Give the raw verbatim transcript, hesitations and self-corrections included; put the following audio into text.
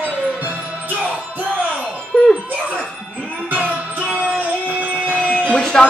Doc Brown! Was it Doctor Who? Which Doc?